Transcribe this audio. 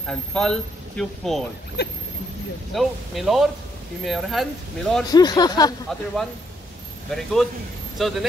And fall, you fall. So, milord, give me your hand. Milord, give me your hand. Other one. Very good. So the